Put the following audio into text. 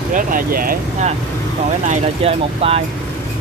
Rất là dễ ha. Còn cái này là chơi một tay.